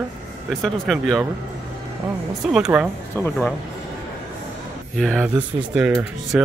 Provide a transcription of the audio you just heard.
They said it was going to be over. Oh, we'll still look around. Still look around. Yeah, this was their sale.